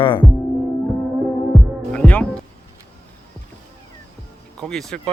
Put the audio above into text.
안녕? 거기 있을 거야?